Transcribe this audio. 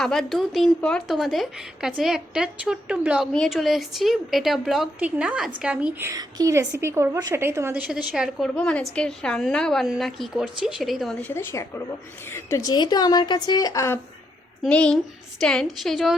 আবার দুদিন পর তোমাদের কাছে একটা ছোট্ট ব্লগ নিয়ে চলে এসেছি। এটা ব্লগ ঠিক না, আজকে আমি কি রেসিপি করব সেটাই তোমাদের সাথে শেয়ার করব। মানে আজকে রান্না বান্না কি করছি সেটাই তোমাদের সাথে শেয়ার করব। তো যেহেতু আমার কাছে নেই স্ট্যান্ড, সেই জন্য।